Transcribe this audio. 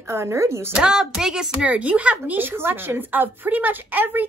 A nerd, you say? The biggest nerd. You have niche collections of pretty much every